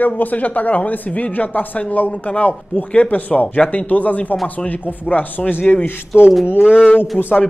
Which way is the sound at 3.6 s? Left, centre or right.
Left.